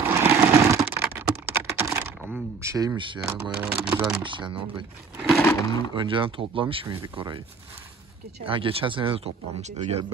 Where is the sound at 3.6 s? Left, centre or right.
Centre.